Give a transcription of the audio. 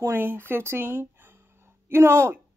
2015. You know,